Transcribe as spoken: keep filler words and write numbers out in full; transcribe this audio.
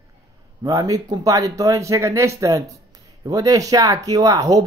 Meu amigo compadre Tony chega nesse instante. Eu vou deixar aqui o arroba.